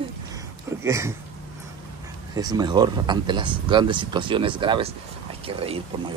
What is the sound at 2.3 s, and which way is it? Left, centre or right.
Speech, centre.